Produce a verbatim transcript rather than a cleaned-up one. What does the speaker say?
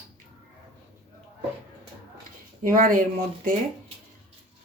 এবার এর মধ্যে।